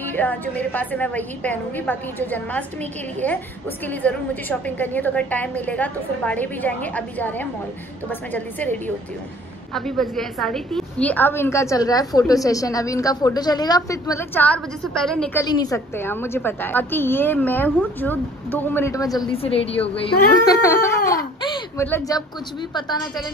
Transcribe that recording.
जो मेरे पास है मैं वही पहनूंगी, बाकी जो जन्माष्टमी के लिए है उसके लिए ज़रूर मुझे शॉपिंग करनी है। तो अगर टाइम मिलेगा तो फिर बाड़े भी जाएंगे। अभी जा रहे हैं मॉल, तो बस मैं जल्दी से रेडी होती हूँ। अभी बज गए 3:30। ये अब इनका चल रहा है फोटो सेशन, अभी इनका फोटो चलेगा, फिर मतलब 4 बजे से पहले निकल ही नहीं सकते हैं, मुझे पता है। बाकी ये मैं हूँ जो 2 मिनट में जल्दी से रेडी हो गई हूँ। मतलब जब कुछ भी पता ना चले।